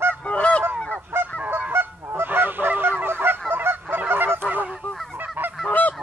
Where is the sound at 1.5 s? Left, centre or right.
Right.